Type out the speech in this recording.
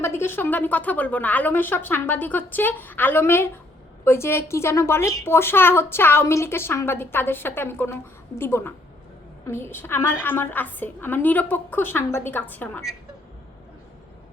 সাংবাদিকের সঙ্গে আমি কথা বলবো না। আলমের সব সাংবাদিক হচ্ছে আলমের ওই যে কি যেন বলে পোষা হচ্ছে আওয়ামী লীগের সাংবাদিক, তাদের সাথে আমি কোনো দিব না। আমি আমার আমার আছে, আমার নিরপেক্ষ সাংবাদিক আছে আমার।